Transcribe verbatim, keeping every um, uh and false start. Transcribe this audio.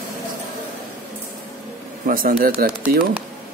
Bastante atractivo.